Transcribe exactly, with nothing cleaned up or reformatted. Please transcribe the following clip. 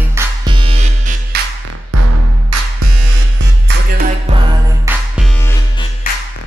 Twerking like Miley.